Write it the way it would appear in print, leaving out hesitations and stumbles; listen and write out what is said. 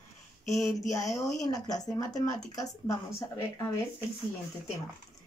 El día de hoy en la clase de matemáticas vamos a ver el siguiente tema.